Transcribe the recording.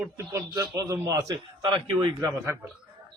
প্রজন্ম আছে তারা কেউ এই গ্রামে থাকবে না।